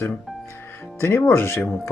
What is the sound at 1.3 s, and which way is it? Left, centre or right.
Speech, left.